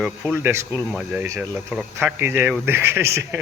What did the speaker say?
Full day સ્કૂલમાં જાય છે એટલે થોડોક થાકી જાય એવું દેખાય છે.